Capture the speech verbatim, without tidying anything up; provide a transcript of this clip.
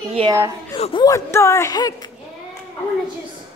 Yeah. What the heck? I wanna just.